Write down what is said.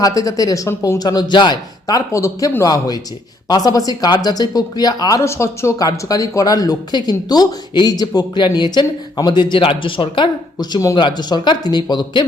হাতে যাতে রেশন পৌঁছানো যায় তার পদক্ষেপ নেওয়া হয়েছে। পাশাপাশি কার্ড যাচাই প্রক্রিয়া আরও স্বচ্ছ ও কার্যকারী করার লক্ষ্যে কিন্তু এই যে প্রক্রিয়া নিয়েছেন আমাদের যে রাজ্য সরকার, পশ্চিমবঙ্গ রাজ্য সরকার, তিনি এই পদক্ষেপ।